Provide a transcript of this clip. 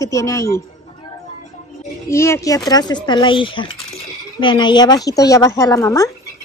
Que tiene ahí. Y aquí atrás está la hija. Vean, ahí abajito ya bajé a la mamá.